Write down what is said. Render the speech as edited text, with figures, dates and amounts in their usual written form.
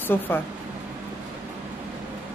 So far.